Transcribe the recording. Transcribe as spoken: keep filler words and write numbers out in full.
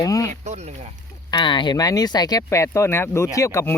ผม ต้นหนึ่งอะ อ่า เห็นไหมนี่ใส่แค่แปดต้นนะครับ ดูเทียบกับ